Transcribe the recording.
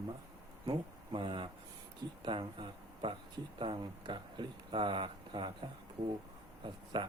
Brahmamā jitaṃ apajitaṃ kaliḷāthābhūpassa.